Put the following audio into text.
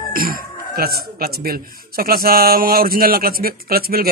Clutch bell. So clutch sa mga original na clutch bell.